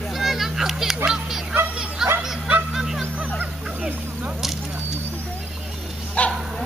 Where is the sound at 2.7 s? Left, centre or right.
Centre.